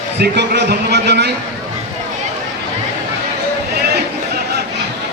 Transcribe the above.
শিক্ষকরা ধন্যবাদ জানাই।